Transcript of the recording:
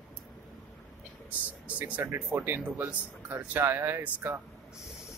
614 roubles खर्चा आया है इसका।